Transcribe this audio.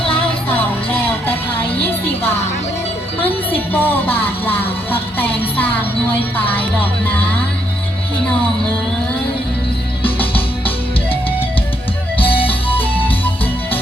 เล่าเสาแล้วแต่ไผสิว่า มันสิโปบาดหลาบักแตงสร้างหน่วยปลายดอกนะ พี่น้องเอ้ย